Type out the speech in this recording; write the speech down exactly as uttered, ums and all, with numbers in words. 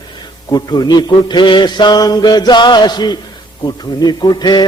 कुठून कुठे सांग जाशी, कुठून कुठे.